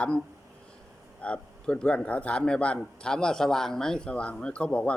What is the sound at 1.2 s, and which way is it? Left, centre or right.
A man's voice, centre.